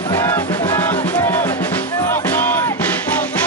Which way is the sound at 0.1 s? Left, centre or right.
Centre.